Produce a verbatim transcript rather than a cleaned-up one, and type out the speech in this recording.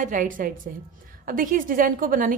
Right side से है। अब देखिए इस डिज़ाइन को बनाने।